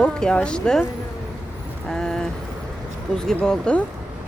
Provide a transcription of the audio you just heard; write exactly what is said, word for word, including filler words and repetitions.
Yağışlı. Ee, buz gibi oldu.